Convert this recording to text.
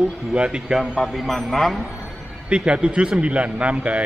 2, 3, 4, 5, 6, 3796 guys.